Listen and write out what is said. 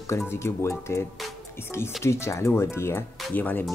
Currency क्यों बोलते हैं, इसकी हिस्ट्री चालू होती है ये वाले।